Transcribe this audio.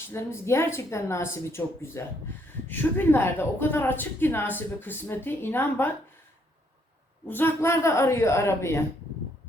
Kişilerimiz gerçekten nasibi çok güzel. Şu günlerde o kadar açık ki nasibi kısmeti, inan bak uzaklarda arıyor arabayı.